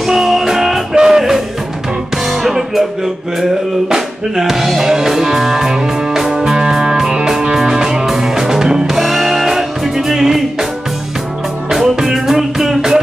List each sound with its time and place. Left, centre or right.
0.0 s music: centre
11.7 s music: centre